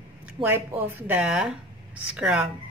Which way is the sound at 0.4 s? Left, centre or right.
Centre.